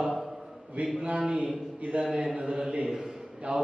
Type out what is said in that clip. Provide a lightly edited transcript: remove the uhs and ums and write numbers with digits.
ವಿಜ್ಞಾನಿ ಇದ್ದಾನೆ ಅನ್ನೋದರಲ್ಲಿ ಯಾವ.